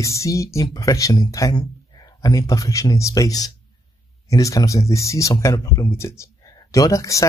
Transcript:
See imperfection in time and imperfection in space. In this kind of sense, they see some kind of problem with it. The other side.